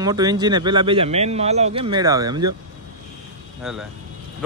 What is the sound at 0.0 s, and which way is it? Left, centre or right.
Speech, centre.